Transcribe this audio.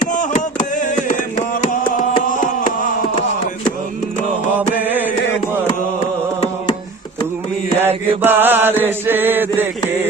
হবে মরণ, ধন্য হবে মরণ। তুমি একবার এসে দেখে।